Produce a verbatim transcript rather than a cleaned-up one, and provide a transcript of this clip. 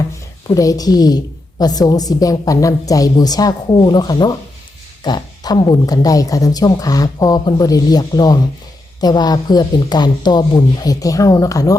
ผู้ใดที่ประสงค์สิแบ่งปันน้ำใจบูชาครูเนาะค่ะเนาะ ก็ทำบุญกันได้ค่ะท่านผู้ชมค่ะพอเพิ่นบ่ได้เรียกร้อง แต่ว่าเพื่อเป็นการต่อบุญให้ไทเฮาเนาะค่ะเนาะ